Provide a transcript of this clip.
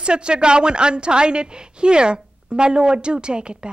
Said Sir Gawain, untying it. Here, my lord, do take it back.